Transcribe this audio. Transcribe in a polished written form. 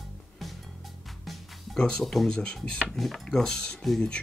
Gaz atomizer ismi gaz diye geçiyor.